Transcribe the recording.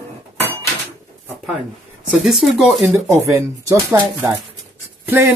A pan. So this will go in the oven just like that. Plain.